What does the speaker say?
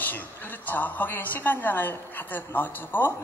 그렇죠. 거기에 씨간장을 가득 넣어주고.